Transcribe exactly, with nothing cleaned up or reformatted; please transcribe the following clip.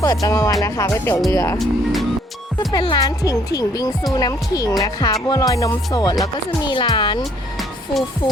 เปิดตอนกลางวันนะคะก๋วยเตี๋ยวเรือ จะเป็นร้านถิงถิงบิงซูน้ำขิงนะคะ บัวลอยนมสด แล้วก็จะมีร้าน ฟูฟู